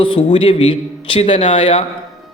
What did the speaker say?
സൂര്യവീക്ഷിതനായ.